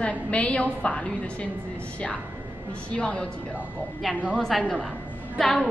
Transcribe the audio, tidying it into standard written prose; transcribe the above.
在没有法律的限制下，你希望有几个老公？两个或三个吧。三五。